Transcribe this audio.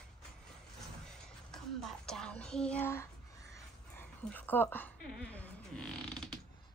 Come back down here. We've got